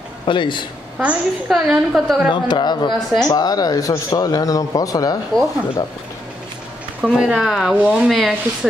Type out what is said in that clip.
Olha isso. Para de ficar olhando que eu tô gravando. Não trava. Para, eu só estou olhando, não posso olhar? Porra. Filha da puta. Como era o homem, aqui sou.